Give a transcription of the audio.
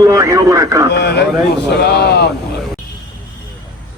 ওয়া বারাকাতুহু।